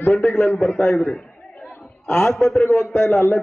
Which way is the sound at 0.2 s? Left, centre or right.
Centre.